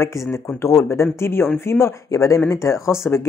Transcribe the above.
ركز ان ال control ما دام tibia on femur يبقى دايما انت خاص.